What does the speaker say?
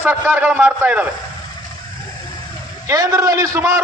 ಸರ್ಕಾರಗಳು ಮಾಡ್ತಾ ಇದ್ದಾವೆ. ಕೇಂದ್ರದಲ್ಲಿ ಸುಮಾರು.